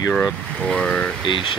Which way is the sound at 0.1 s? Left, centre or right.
Centre.